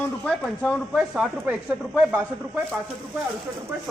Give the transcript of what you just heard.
रुपये, 55 रुपये, 60 रुपये, 61 रुपये, 62 रुपये, 65 रुपये, 68 रुपये.